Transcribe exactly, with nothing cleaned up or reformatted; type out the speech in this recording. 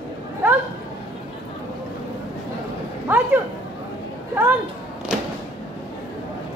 Gerak. Maju. Jalan.